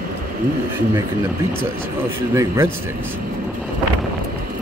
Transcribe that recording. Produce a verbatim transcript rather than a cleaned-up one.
Yeah, she's making the pizzas. Oh, she's making breadsticks.